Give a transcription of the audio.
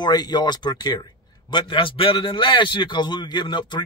yards per carry. But that's better than last year because we were giving up 3.